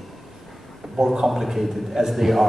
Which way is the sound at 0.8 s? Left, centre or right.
Centre.